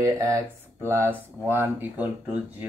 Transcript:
X plus 1 equal to 0।